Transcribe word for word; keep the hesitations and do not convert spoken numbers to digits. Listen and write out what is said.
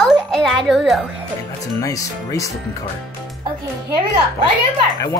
And I don't know. And that's a nice race-looking car. Okay, here we go. On your mark. I want.